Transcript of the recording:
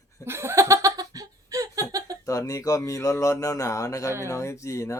ตอนนี้ก็มีร้อนๆหนาวๆนะครับพี่น้อง FC นะ